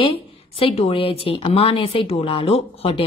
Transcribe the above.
စိတ်တိုတဲ့အချိန်အမနဲ့စိတ်တိုလာလို့ဟိုတယ်။